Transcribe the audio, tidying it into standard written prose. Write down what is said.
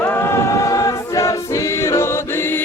Щастя всій родині.